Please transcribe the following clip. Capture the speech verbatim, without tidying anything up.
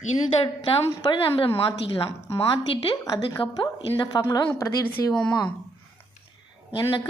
இந்த டேர்ம் படி நம்ம இதை மாற்றிக்கலாம். மாற்றிட்டு அதுக்கப்புறம் இந்த ஃபார்முலாவை இங்கே பிரதியீடு செய்வோமா? எனக்கு.